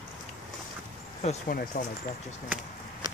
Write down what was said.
First one I saw my breath just now.